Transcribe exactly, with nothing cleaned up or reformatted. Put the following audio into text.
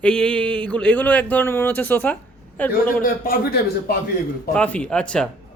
এই এই এইগুলো এগুলো এক ধরনের মনে হচ্ছে সোফা, পাফি টাইপের, পাফি এগুলো। পাফি, আচ্ছা।